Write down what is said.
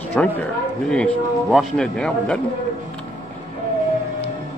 Drink that. He ain't washing that down with nothing.